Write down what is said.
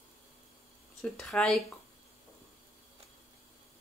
So drei.